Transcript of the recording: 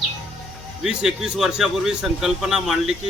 20-21 वर्षापूर्वी संकल्पना मांडली की.